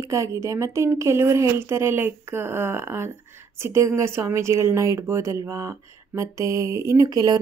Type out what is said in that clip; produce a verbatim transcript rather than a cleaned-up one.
ಆಗಿದೆ. ಮತ್ತು ಇನ್ನು ಕೆಲವರು ಹೇಳ್ತಾರೆ ಲೈಕ್ ಸಿದ್ಧಗಂಗಾ ಸ್ವಾಮೀಜಿಗಳನ್ನ ಇಡ್ಬೋದಲ್ವಾ, ಮತ್ತು ಇನ್ನು ಕೆಲವ್ರು.